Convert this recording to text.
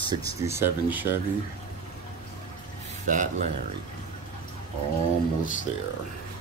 67 Chevy, Fat Larry, almost there.